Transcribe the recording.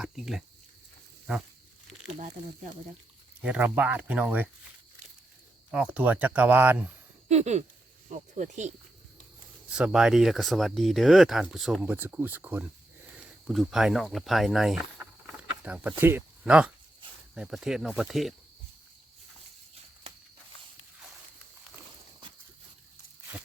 ดอีกเลย ระบาดแต่บ่เจ้าบ่จัก เห็ดระบาดพี่น้องเอ้ย ออกทั่วจักรวาล ออกทั่วที่ สบายดีแล้วก็สวัสดีเด้อท่านผู้ชมเบิดสุขุสุคน ผู้อยู่ภายนอกและภายใน ต่างประเทศเนาะ ในประเทศนอกประเทศ